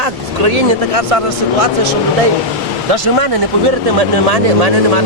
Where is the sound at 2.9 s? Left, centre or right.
Right.